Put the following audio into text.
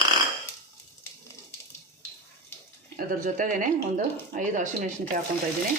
ಅದ್ರ ಜೊತೆಗೇ ಒಂದು 5 ಹಸಿಮೆಣ್ಸಿನ್ಕಾಯಿ ಹಾಕ್ಕೊತಾ ಇದ್ದೀನಿ.